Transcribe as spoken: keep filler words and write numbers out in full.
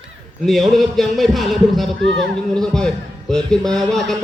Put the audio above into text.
เหนียวนะครับยังไม่พลาดแล้วผู้รักษาประตูของหินงูนสภัยเปิดขึ้นมาว่ากัน